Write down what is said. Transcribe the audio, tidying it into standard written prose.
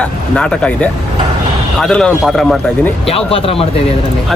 ನಾಟಕ ಇದೆ, ಅದ್ರಲ್ಲಿ ನಾನು ಪಾತ್ರ ಮಾಡ್ತಾ ಇದ್ದೀನಿ. ಯಾವ ಪಾತ್ರ ಮಾಡ್ತಾ ಇದೀಯ ಅದರಲ್ಲಿ?